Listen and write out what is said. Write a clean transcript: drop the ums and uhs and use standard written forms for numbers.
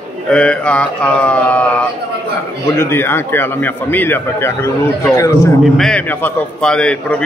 Voglio dire anche alla mia famiglia, perché ha creduto in me, mi ha fatto fare il provino.